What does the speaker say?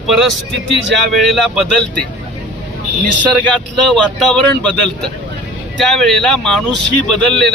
परिस्थिती ज्या वेळेला बदलते, निसर्गातलं वातावरण बदलतं, त्यावेळेला माणूसही बदललेला.